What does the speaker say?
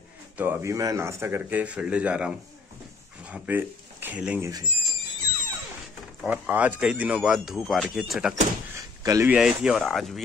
तो अभी मैं नाश्ता करके फील्ड जा रहा हूँ, वहाँ पे खेलेंगे फिर। और आज कई दिनों बाद धूप आ रही है चटक, कल भी आई थी और आज भी।